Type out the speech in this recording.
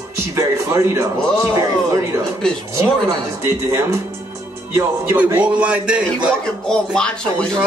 She very flirty though. Whoa, she very flirty though. That bitch She know what I just did to him. Yo, we walking like that. He walking all macho and shit.